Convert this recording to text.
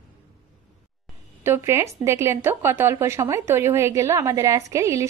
তো ফ্রেন্ডস, দেখলেন তো কত অল্প সময় তৈরি হয়ে গেল আমাদের আজকের ইলিশ।